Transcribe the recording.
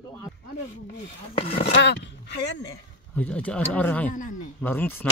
아, 하얗네. 알아, 하얀. 마룬.